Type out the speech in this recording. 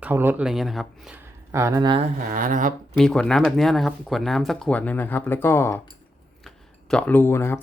เข้ารถอะไรเงี้ยนะครับ นานาหานะครับ มีขวดน้ำแบบนี้นะครับ ขวดน้ำสักขวดหนึ่งนะครับ แล้วก็ เจาะรูนะครับ